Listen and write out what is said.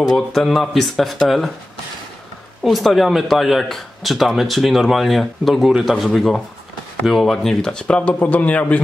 Ten napis FL ustawiamy tak, jak czytamy, czyli normalnie do góry, tak żeby go było ładnie widać. Prawdopodobnie jakbyśmy